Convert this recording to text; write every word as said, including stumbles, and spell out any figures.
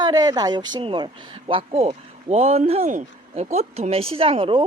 다육식물 왔고 원흥 꽃 도매 시장으로.